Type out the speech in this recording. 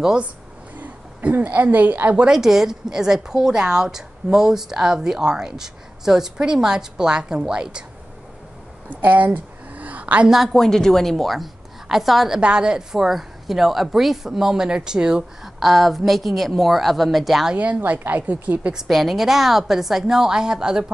And what I did is I pulled out most of the orange. So it's pretty much black and white. And I'm not going to do any more. I thought about it for, you know, a brief moment or two of making it more of a medallion, like I could keep expanding it out, but it's like, no, I have other